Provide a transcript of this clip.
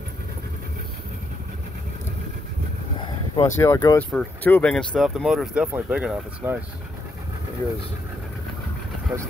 You want to see how it goes for tubing and stuff? The motor's definitely big enough. It's nice. It goes. That's